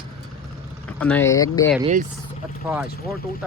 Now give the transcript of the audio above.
અને એક બે રીલ્સ અથવા શોર્ટ.